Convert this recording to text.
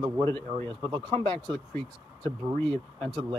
The wooded areas, but they'll come back to the creeks to breed and to lay.